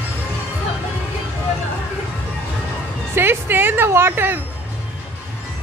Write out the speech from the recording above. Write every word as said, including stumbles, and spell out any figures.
Say stay in the water.